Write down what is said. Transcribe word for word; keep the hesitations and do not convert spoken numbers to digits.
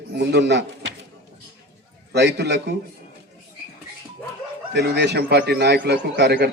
ముందున్న రైతులకు, తెలుగుదేశం పార్టీ నాయకులకు, కార్యకర్తలకు.